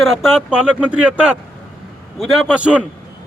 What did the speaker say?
राहतात, पालकमंत्री येतात. उद्यापासून.